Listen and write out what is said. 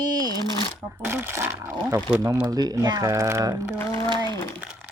นี่ขอบคุณลูกสาว ขอบคุณน้องมะลินะครับ เจ้าขอบคุณด้วย